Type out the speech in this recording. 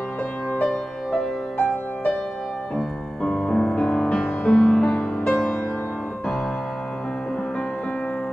(no speech)